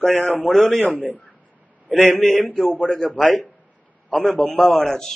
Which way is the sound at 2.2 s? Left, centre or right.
Centre.